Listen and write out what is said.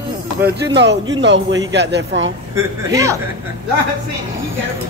But you know where he got that from. Yeah. I see, he got it.